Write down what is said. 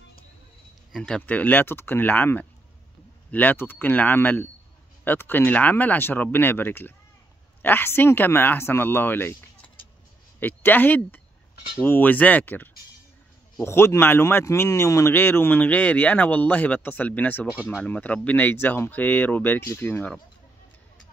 انت لا تتقن العمل، لا تتقن العمل، أتقن العمل عشان ربنا يبارك لك. أحسن كما أحسن الله إليك. اجتهد وذاكر وخد معلومات مني ومن غيري ومن غيري. أنا والله بتصل بناس وباخد معلومات، ربنا يجزاهم خير ويبارك لي فيهم يا رب.